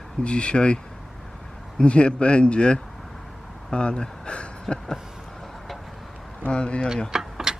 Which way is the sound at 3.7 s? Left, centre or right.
Left.